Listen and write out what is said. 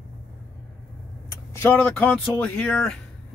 Shot of the console here.